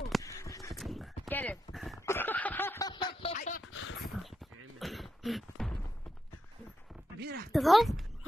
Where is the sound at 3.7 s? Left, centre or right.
Left.